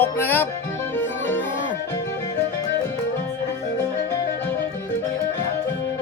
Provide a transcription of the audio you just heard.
6นะครับ